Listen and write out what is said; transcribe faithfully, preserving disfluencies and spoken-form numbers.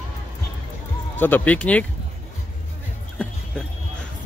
Co to, piknik?